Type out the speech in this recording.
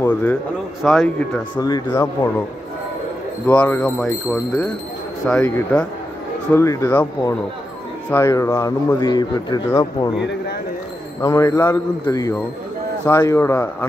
போது சாய்கிட்ட சொல்லிட்டு தான் போகணும். துவாரகாமாய்க்கு வந்து சாய்கிட்ட சொல்லிட்டு தான் போகணும். சாயோட அனுமதியை பெற்றுட்டு தான் போகணும். நம்ம எல்லாருக்கும் தெரியும் சாயோட.